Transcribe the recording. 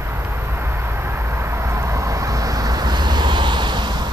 (no speech)